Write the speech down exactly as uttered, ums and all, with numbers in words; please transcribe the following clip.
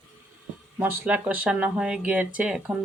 মশলা কষানো হয়ে গিয়েছে, এখন।